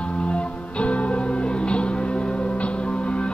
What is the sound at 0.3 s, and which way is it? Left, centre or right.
Music, left.